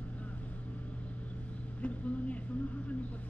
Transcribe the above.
でもこのね、その母猫。